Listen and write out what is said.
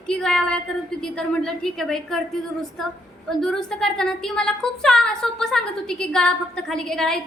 इतकी गयावया करत होती, तर म्हटलं ठीक आहे बाई, करते दुरुस्त. पण दुरुस्त करताना ती मला खूप सोपं सांगत होती की गळा फक्त खाली घे, गळा.